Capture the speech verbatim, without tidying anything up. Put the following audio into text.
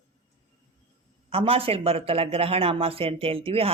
ಅಮಾಸೆಯಲ್ಲಿ ಬರುತ್ತಲ್ಲ, ಗ್ರಹಣ ಅಮಾಸೆ ಅಂತ ಹೇಳ್ತೀವಿ.